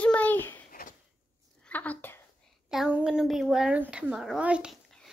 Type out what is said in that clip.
This is my hat that I'm gonna be wearing tomorrow, I think.